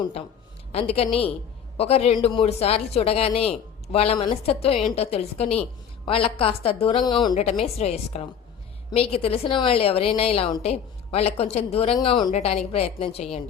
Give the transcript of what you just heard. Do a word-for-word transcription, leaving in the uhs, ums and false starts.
ఉంటాం. అందుకని ఒక రెండు మూడు సార్లు చూడగానే వాళ్ళ మనస్తత్వం ఏంటో తెలుసుకొని వాళ్ళకి కాస్త దూరంగా ఉండటమే శ్రేయస్కరం. మీకు తెలిసిన వాళ్ళు ఎవరైనా ఇలా ఉంటే వాళ్ళకి కొంచెం దూరంగా ఉండటానికి ప్రయత్నం చేయండి.